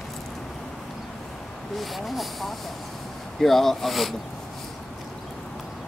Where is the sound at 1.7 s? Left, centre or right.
Centre.